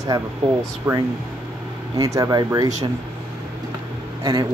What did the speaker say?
Have a full spring anti-vibration, and it